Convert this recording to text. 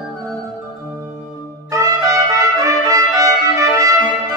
(no speech)